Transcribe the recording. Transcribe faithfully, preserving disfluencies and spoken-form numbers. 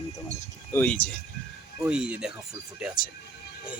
তোমাদেরকে। ওই যে ওই যে দেখো ফুল ফুটে আছে। এই।